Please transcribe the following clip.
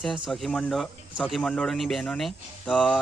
છે સખી મંડળોની બહેનોને. તો.